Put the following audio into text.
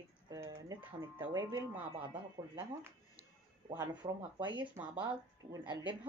نطحن التوابل مع بعضها كلها، وهنفرمها كويس مع بعض ونقلبها.